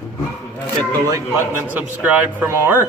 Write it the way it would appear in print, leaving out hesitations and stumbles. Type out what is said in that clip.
Hit the like button and subscribe for more.